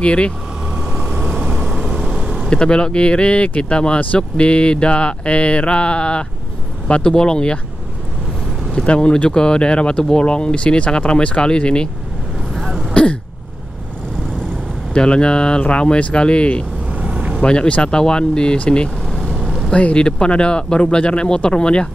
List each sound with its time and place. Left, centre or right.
0.0 s speech: left
0.7 s vehicle: centre
2.5 s speech: left
8.7 s speech: left
12.5 s throat clearing: centre
12.9 s throat clearing: left
15.0 s speech: left
16.9 s vehicle: right
17.4 s speech: left
19.1 s vehicle: centre
19.7 s speech: left